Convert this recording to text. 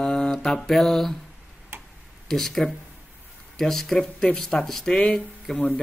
Tabel deskriptif statistik, kemudian.